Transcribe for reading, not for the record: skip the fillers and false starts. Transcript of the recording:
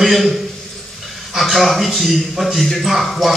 เรียน อักขระวิธีวจีวิภาควา